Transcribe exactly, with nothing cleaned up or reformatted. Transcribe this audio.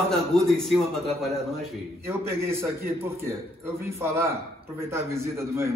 Corda aguda em cima pra atrapalhar nós, filho. Eu peguei isso aqui porque eu vim falar, aproveitar a visita do meu irmão.